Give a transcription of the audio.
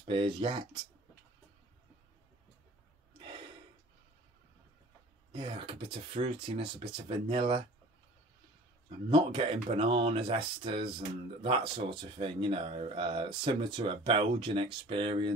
Beers yet. Yeah, like a bit of fruitiness, a bit of vanilla. I'm not getting bananas, esters and that sort of thing, you know, similar to a Belgian experience.